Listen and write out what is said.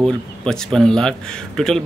55 lakh total.